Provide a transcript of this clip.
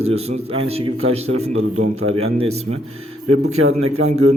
Yazıyorsunuz. Aynı şekilde karşı tarafın da adı, doğum tarihi, anne ismi ve bu kağıdın ekran görüntüsü.